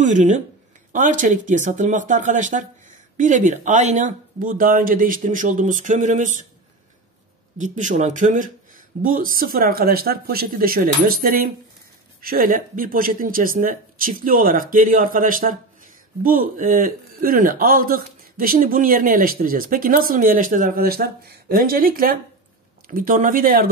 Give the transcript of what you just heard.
Ürünü Arçelik diye satılmakta arkadaşlar. Birebir aynı. Bu daha önce değiştirmiş olduğumuz kömürümüz. Gitmiş olan kömür. Bu sıfır arkadaşlar. Poşeti de şöyle göstereyim. Şöyle bir poşetin içerisinde çiftli olarak geliyor arkadaşlar. Bu ürünü aldık ve şimdi bunu yerine yerleştireceğiz. Peki nasıl mı yerleştireceğiz arkadaşlar? Öncelikle bir tornavida yardımı.